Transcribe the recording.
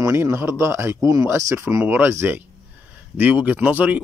ماني النهارده هيكون مؤثر في المباراة إزاي. دي وجهه نظري.